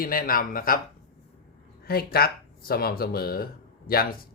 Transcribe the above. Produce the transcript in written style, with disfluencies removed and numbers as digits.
แนะนำนะครับ ให้กักสม่ำเสมออย่าง